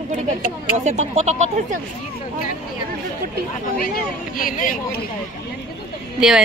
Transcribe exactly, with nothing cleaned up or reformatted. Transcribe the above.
દેવા.